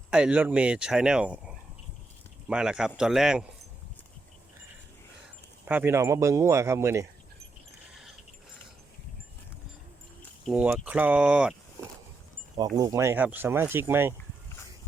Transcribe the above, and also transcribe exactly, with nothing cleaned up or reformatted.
ไอ้รถเมย์ Channel มาแล้วครับ ตอนแรก พาพี่น้องมาเบิงงัวครับมื้อนี้ งัวคลอด ออกลูกไหมครับ สมาชิกไหม